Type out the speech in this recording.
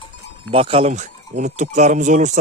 Bakalım unuttuklarımız olursa.